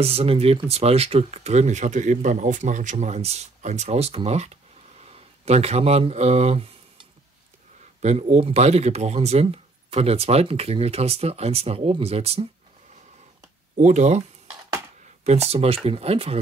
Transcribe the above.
Sind in jedem zwei Stück drin. Ich hatte eben beim Aufmachen schon mal eins rausgemacht. Dann kann man, wenn oben beide gebrochen sind, von der zweiten Klingeltaste eins nach oben setzen. Oder wenn es zum Beispiel ein einfaches